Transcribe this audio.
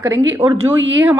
करेंगी। और जो ये हमारा